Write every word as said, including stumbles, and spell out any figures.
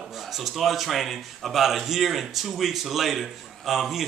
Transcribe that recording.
Right. So started training. About a year and two weeks later, um, he.